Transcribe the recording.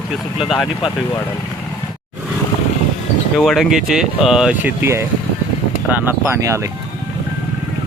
ते सुटलं तर आणि पातळी वाढेल. हे वडंगेचे शेती आहे, रानात पाणी आलंय.